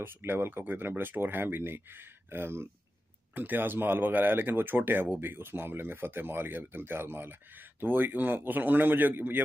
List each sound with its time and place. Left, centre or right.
0.0 s speech: right